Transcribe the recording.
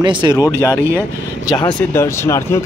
से रोड जा रही है जहां से दर्शनार्थियों।